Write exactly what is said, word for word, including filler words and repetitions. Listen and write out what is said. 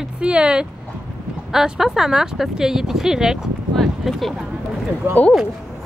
Petit, euh, Ah, je pense que ça marche parce qu'il est écrit rec. Ouais. Ok. Oh!